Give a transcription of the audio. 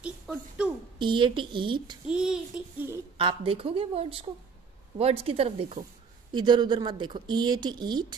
T O 2. EAT eat. E T eat. आप देखोगे words को, वर्ड्स की तरफ देखो, इधर उधर मत देखो। EAT eat.